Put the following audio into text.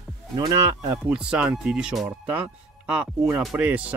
Non ha pulsanti di sorta, ha una presa.